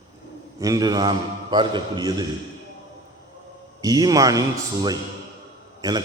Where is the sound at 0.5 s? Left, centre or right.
Centre.